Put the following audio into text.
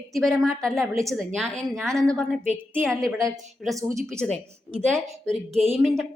വ്യക്തിപരമായിട്ടല്ല വിളിച്ചത്. ഞാനെന്ന് പറഞ്ഞ വ്യക്തിയല്ല ഇവിടെ സൂചിപ്പിച്ചത്. ഇത് ഒരു ഗെയിമിന്റെ.